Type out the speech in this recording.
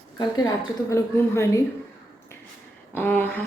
কালকে রাত্রে তো ভালো ঘুম হয়নি।